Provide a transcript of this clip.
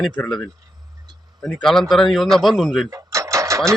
फिरलं जाईल आणि कालांतराने योजना बंद होऊन जाईल. पाणी.